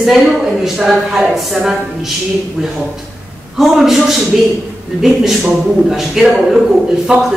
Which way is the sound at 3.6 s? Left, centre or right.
Centre.